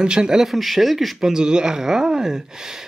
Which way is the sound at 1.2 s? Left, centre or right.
Centre.